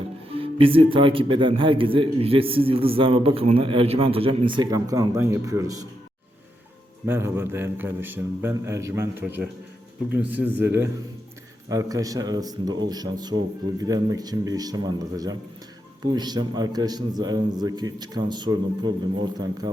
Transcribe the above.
Bizi takip eden herkese ücretsiz yıldızname bakımını Ercüment Hocam Instagram kanalından yapıyoruz. Merhaba değerli kardeşlerim, ben Ercüment Hoca. Bugün sizlere arkadaşlar arasında oluşan soğukluğu gidermek için bir işlem anlatacağım. Bu işlem arkadaşınızla aranızdaki çıkan sorunu, problemi ortadan